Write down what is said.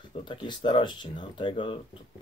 Do takiej starości, no tego.